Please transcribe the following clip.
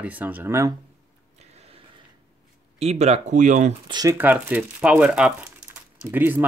Saint-Germain. I brakują 3 karty Power Up. Griezmann.